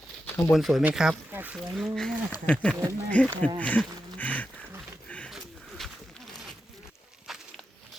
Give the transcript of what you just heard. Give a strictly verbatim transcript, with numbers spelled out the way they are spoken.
ข้างบนสวยไหมครับ ค่ะสวยมากค่ะสวยมากค่ะ